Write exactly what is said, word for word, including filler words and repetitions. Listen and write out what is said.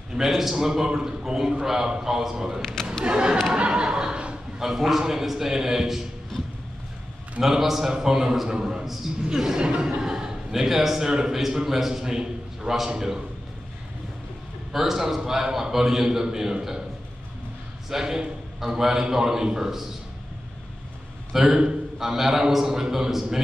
He managed to limp over to the Golden Corral to call his mother. Unfortunately, in this day and age, none of us have phone numbers memorized. Nick asked Sarah to Facebook message me to rush and get him. First, I was glad my buddy ended up being okay. Second, I'm glad he thought of me first. Third, I'm mad I wasn't with them as many.